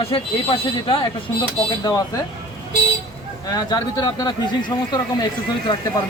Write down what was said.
এই পাশে যেটা একটা সুন্দর পকেট দেওয়া আছে, যার ভিতরে আপনারা ফিশিং সমস্ত রকম অ্যাক্সেসরিজ রাখতে পারবেন।